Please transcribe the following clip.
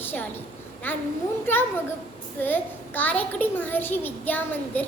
ஷாலி. நான் மூன்றாம் வகுப்பு காரைக்குடி மகர்ஷி வித்யா மந்திர்.